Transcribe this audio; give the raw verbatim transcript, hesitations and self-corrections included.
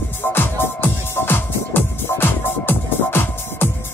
(no speech)